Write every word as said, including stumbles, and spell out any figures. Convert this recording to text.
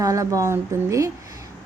చాలా బాగుంటుంది.